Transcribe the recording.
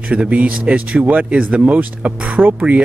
The beast as to what is the most appropriate.